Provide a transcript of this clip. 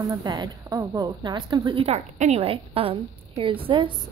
On the bed. Oh, whoa, now it's completely dark. Anyway, here's this.